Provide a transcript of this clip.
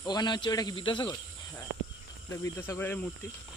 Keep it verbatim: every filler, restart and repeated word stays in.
ওখানে হচ্ছে ওটা কি বিদ্যাসাগর? হ্যাঁ, ওটা বিদ্যাসাগরের মূর্তি।